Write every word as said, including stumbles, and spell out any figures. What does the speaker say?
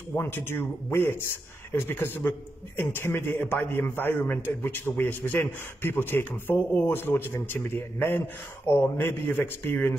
Want to do weights. It was because they were intimidated by the environment in which the weight was in. People taking photos, loads of intimidating men, or maybe you've experienced